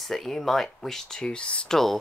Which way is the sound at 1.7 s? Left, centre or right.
Centre.